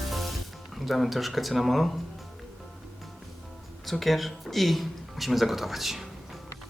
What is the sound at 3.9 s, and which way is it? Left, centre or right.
Speech, centre.